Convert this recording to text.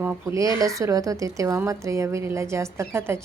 फुले यायला सुरुवात होते तेव्हा मात्र या वेलीला जास्त खताची.